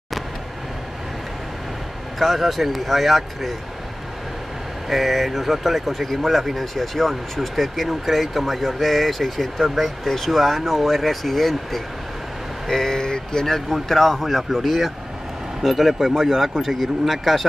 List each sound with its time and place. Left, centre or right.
2.1 s speech: centre
4.8 s speech: centre
14.6 s speech: centre